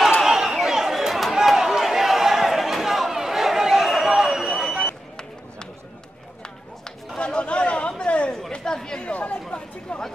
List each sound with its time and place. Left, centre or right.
0.2 s a sound: centre
7.2 s chatter: centre
9.0 s chatter: left
9.5 s chatter: centre